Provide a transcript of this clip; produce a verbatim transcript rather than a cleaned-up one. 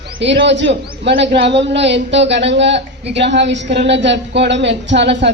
ఈరోజు మన గ్రామంలో ఎంతో ఘనంగా విగ్రహావిష్కరణ జరుపుకోవడం చాలా.